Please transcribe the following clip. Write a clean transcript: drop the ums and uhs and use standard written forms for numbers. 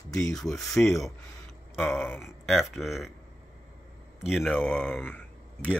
These would feel after, you know, getting.